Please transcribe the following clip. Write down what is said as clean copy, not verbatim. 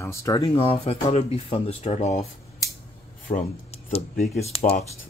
Now, starting off, I thought it would be fun to start off from the biggest box to